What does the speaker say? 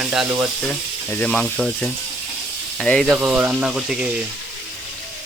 এখানটা আলু আছে, এই যে মাংস আছে। এই দেখো রান্না করছে কে।